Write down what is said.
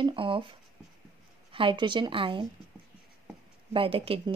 Of hydrogen ion by the kidney.